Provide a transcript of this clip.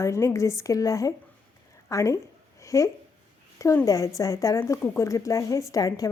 ऑइलने Greece केलेलं आहे आणि हे ठेवून द्यायचं आहे. त्यानंतर कुकर घेतला आहे, स्टँड ठेवा.